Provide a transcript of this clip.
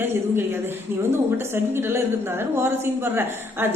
எதுவும் கிடையாது. நீ வந்து உங்ககிட்ட சர்டிஃபிகேட் எல்லாம் இருக்கிறதுனால ஓர சீன் போடுற. அது.